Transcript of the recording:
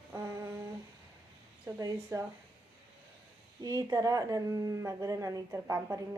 So guys, ಈ ಥರ ನನ್ನ ಮಗನ ನಾನು ಈ ಥರ ಪ್ಯಾಂಪರಿಂಗ್.